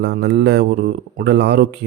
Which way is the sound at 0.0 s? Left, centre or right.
Right.